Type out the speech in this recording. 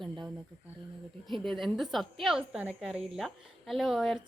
ഉണ്ടാവും എന്നൊക്കെ പറയുന്നത് കേട്ടിട്ട് ഇത് എന്ത് സത്യാവസ്ഥ എനിക്കറിയില്ല. നല്ല ഉയർച്ച.